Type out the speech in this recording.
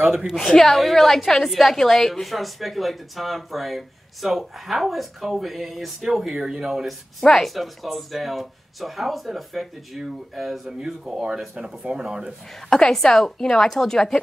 Other people said Yeah, we were like trying to speculate. Yeah, we were trying to speculate the time frame. So how has COVID, and it's still here, you know, and it's stuff is closed down. So how has that affected you as a musical artist and a performing artist? Okay, so, you know, I told you I picked